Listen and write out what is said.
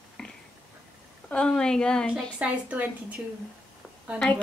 Oh my gosh. It's like size 22. I